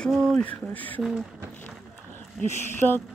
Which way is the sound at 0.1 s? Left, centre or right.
Centre.